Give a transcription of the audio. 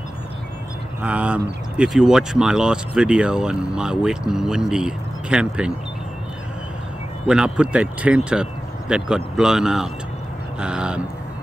If you watch my last video on my wet and windy camping, when I put that tent up that got blown out,